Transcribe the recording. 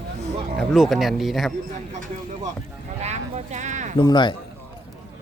ครับลูกกันแน่นดีนะครับ นุ่มหน่อย